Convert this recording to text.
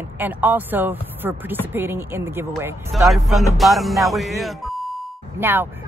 And also for participating in the giveaway. Started from the bottom, now we're here. Now,